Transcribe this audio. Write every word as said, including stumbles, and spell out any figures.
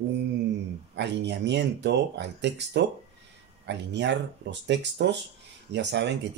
Un alineamiento al texto, alinear los textos. Ya saben que